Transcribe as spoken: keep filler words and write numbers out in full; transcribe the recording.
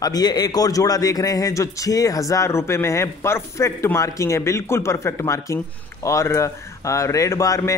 अब ये एक और जोड़ा देख रहे हैं जो छः हज़ार रुपये में है। परफेक्ट मार्किंग है, बिल्कुल परफेक्ट मार्किंग। और रेड बार में।